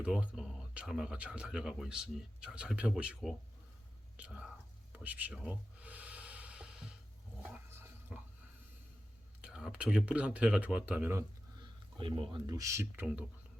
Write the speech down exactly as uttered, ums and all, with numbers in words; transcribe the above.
어, 자마가 잘 달려가고 있으니 잘 살펴보시고 자, 보십시오. 어, 자, 앞쪽에 뿌리 상태가 좋았다면은 거의 뭐 한 육십 정도.